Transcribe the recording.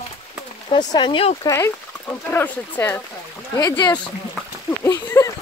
Kasia, nie okej? No proszę cię. Jedziesz.